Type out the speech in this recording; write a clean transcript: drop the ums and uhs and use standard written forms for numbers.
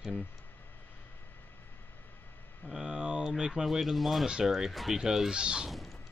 And I'll make my way to the monastery, because